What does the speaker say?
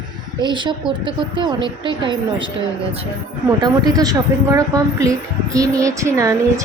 এইসব করতে করতে অনেকটাই টাইম নষ্ট হয়ে গেছে। মোটামুটি তো শপিং করা কমপ্লিট। কী নিয়েছি না নিয়েছি।